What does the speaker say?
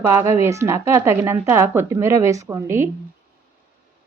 బాగా వేసినాక తగినంత కొత్తిమీర వేసుకోండి.